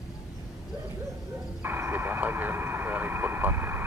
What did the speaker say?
Ethiopian 50, ready for departure.